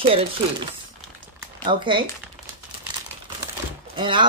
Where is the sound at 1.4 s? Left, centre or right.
Centre.